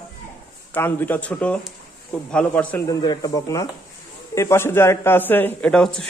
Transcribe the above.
কান দুইটা ছোট, খুব ভালো পার্সেন্টেজের একটা বকনা। এই পাশে যে আরেকটা আছে এটা হচ্ছে।